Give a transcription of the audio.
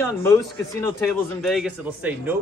On most casino tables in Vegas, it'll say no